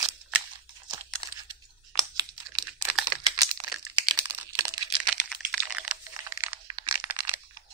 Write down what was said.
(no speech)